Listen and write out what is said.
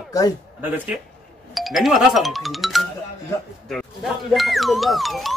Kai. Da gaske? Ganima ta samu. La ilaha illallah.